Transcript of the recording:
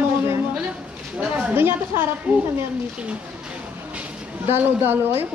Doon yata sa harap mo sa meron dito. Dalaw-dalaw kayo.